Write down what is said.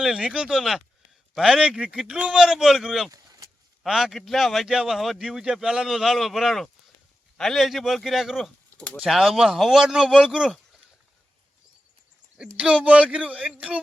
એટલે નીકળતો ના ભારે કેટલું મારે બળ કર્યું એમ. હા, કેટલા વાગ્યા હવે દીવ છે પહેલાનો ઝાડમાં ભરાણો. હાલે હજી બળ કર્યા કરું. શાળામાં હવારનો બળ કરું, એટલું બળ કર્યું, એટલું.